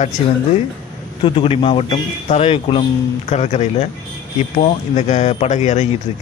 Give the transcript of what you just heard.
காட்சி வந்து தூத்துக்குடி மாவட்டம் தரவைக்குளம் கடற்கரையில் இப்போ இந்த படகு இறங்கிட்டு இருக்கு.